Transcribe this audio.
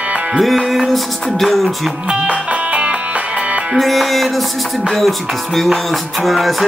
Little sister, don't you? Little sister, don't you kiss me once or twice.